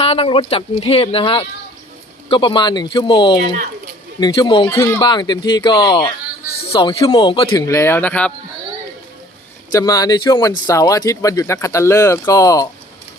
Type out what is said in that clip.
ถ้านั่งรถจากกรุงเทพนะฮะ ก็ประมาณ 1 ชั่วโมง 1 ชั่วโมงครึ่งบ้างเต็มที่ก็ 2 ชั่วโมงก็ถึงแล้วนะครับ จะมาในช่วงวันเสาร์อาทิตย์วันหยุดนักขัตฤกษ์ก็